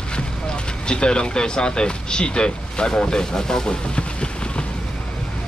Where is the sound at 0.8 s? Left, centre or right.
Left.